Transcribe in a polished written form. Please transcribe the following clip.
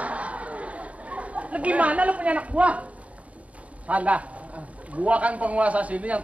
Lu gimana lu punya anak buah? Salah. Gua kan penguasa sini yang